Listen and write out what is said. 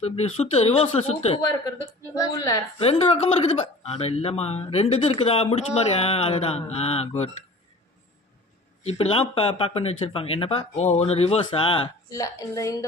இப்படி சுத்து, ரிவர்ஸ்ல சுத்து. பூவா இருக்கிறது கூலர். ரெண்டு பக்கமும் இருக்குது. அட இல்லம்மா, ரெண்டு இது இருக்குதா முடிச்ச மாதிரி? ஆ, அதுதான். ஆ, குட். இப்படிதான் பேக் பண்ணி வச்சிருப்பாங்க. என்னப்பா? ஓ, ஒன்று ரிவர்ஸா? இல்ல, இந்த.